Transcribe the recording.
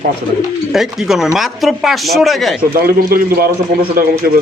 500 টাকা। এই কি করবেন, মাত্র 500 টাকায়। জাংলি কবুতর কিন্তু 1200-1500 টাকা।